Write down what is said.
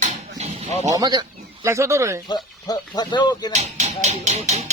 อ๋อ มันก็ไลฟ์สดด้วย เพิ่นกินนะ